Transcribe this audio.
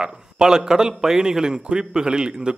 பல கடல் பயணிகளின் குறிப்புகளில் இந்த